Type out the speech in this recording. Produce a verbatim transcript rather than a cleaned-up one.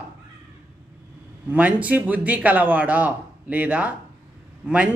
మంచి బుద్ధి కలవాడా లేదా. మంచి.